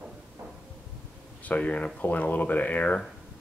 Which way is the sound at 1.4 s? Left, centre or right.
Left.